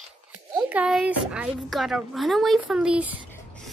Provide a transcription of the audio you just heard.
Hey guys, I've got to run away from these.